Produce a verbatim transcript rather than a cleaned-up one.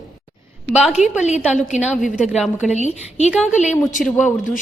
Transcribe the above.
ಬಾಗೇಪಲ್ಲಿ ತಾಲೂಕಿನ ವಿವಿಧ ಗ್ರಾಮಗಳಲ್ಲಿ ಈಗಾಗಲೇ ಮುಚ್ಚಿರುವ ಉರ್ದು.